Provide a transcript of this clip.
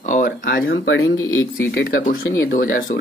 और आज हम पढ़ेंगे एक सीटेट का क्वेश्चन। ये 2016